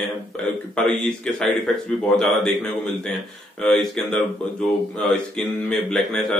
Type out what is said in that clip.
हैं, पर ये इसके साइड इफेक्ट्स भी बहुत ज्यादा देखने को मिलते हैं। इसके अंदर जो स्किन में ब्लैकनेस।